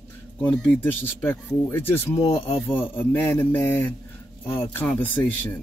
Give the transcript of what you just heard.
going to be disrespectful. It's just more of a man-to-man conversation.